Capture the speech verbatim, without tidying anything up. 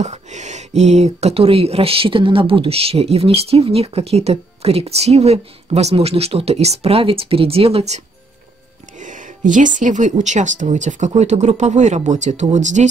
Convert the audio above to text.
И которые рассчитаны на будущее, и внести в них какие-то коррективы, возможно, что-то исправить, переделать. Если вы участвуете в какой-то групповой работе, то вот здесь